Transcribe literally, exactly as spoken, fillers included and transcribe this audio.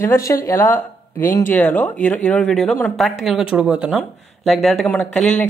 Reverse shell ఎలా gain చేయాలో ఈ ఈరోజు వీడియోలో మనం ప్రాక్టికల్గా చూడబోతున్నాం. లైక్ డైరెక్ట్గా మన కలీ.